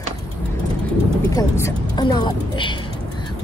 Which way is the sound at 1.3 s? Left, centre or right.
Centre.